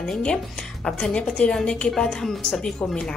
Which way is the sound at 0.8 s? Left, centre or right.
Centre.